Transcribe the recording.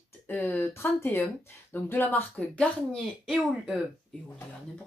31, donc de la marque Garnier Eolia, n'importe.